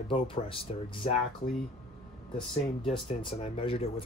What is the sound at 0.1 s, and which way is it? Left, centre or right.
Speech, left.